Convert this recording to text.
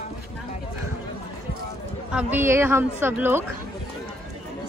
अभी ये हम सब लोग।